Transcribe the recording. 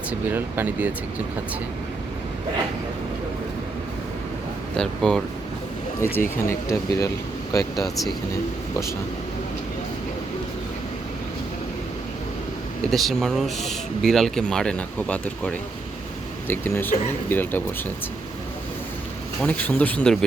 বিড়াল পানি দিয়েছে, একজন খাচ্ছে। তারপর এই যে এখানে একটা বিড়াল, কয়েকটা আছে এখানে বসা। এদেশের মানুষ বিড়ালকে মারে না, খুব আদর করে। একজনের সামনে বিড়ালটা বসে আছে। অনেক সুন্দর সুন্দর।